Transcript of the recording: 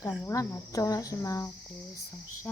Cov mus laj hnav tsau tab sis mas kuv xyoov siab.